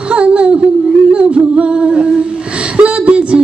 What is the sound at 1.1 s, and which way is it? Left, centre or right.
Music, right.